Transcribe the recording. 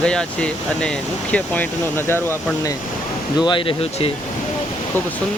ગયા છે અને મુખ્ય પોઈન્ટનો નજારો આપણને જોવાઈ રહ્યો છે. ખૂબ સુંદર.